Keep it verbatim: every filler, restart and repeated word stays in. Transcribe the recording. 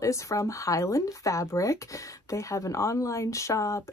Is from Highland Fabric. They have an online shop.